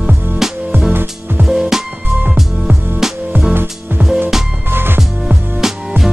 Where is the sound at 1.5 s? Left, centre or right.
Centre.